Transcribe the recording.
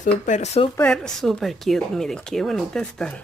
Súper, súper, súper cute. Miren qué bonita están.